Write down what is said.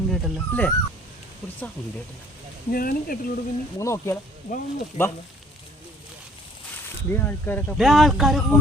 കേട്ടല്ലോ. അല്ലേ? ഒരു സൗണ്ട് കേട്ടല്ലോ. ഞാനും കേട്ടല്ലോ. പിന്നെ നമുക്ക് നോക്കിയാലോ? വാ. ആൾക്കാരൊക്കെ. ആൾക്കാരൊക്കെ.